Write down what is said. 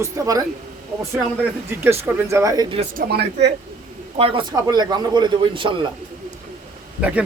বুঝতে পারেন অবশ্যই আমাদের কাছে জিজ্ঞেস করবেন যারা এই ড্রেসটা বানাইতে কয় গজ কাপড় লাগবে, আমরা বলে দেবো ইনশাল্লাহ। দেখেন।